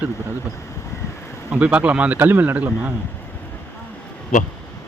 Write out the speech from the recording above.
இருக்கு பாரு, அது பாரு. அங்கே போய் பார்க்கலாமா? அந்த கல் மேலே நடக்கலாமா? வா.